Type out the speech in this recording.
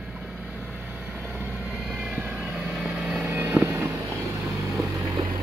(no speech)